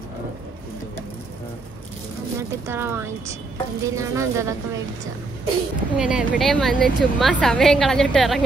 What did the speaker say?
എന്നിട്ട് ഇത്ര വാങ്ങിച്ചു. എന്തിനാണോ എന്തതൊക്കെ മേടിച്ച. ഇങ്ങനെ എവിടെയും വന്ന് ചുമ്മാ സമയം കളഞ്ഞിട്ട് ഇറങ്ങി.